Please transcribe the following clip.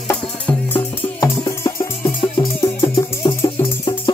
(no speech)